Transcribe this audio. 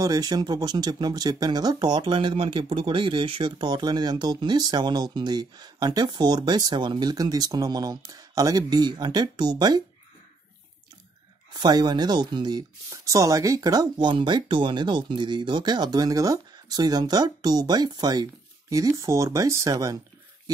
Ratio and proportion చెప్పినప్పుడు చెప్పాను కదా, టోటల్ అనేది మనకి ఎప్పుడు కూడా ఈ రేషియో టోటల్ అనేది ఎంత అవుతుంది? 7 అవుతుంది. అంటే 4/7 మిల్క్ని తీసుకున్నాం మనం. అలాగే బి అంటే 2/5 అనేది అవుతుంది. సో అలాగే ఇక్కడ 1/2 అనేది అవుతుంది. ఇది ఓకే, అర్థమైంది కదా. సో ఇదంతా 2/5, ఇది 4/7.